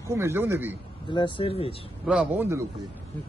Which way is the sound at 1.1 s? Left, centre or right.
Centre.